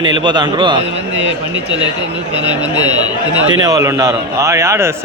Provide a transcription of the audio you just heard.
వెళ్ళిపోతాండ్రు. 10 మంది పండించలేక 180 మంది తినేవాళ్ళు ఉన్నారు. ఆ యాడ.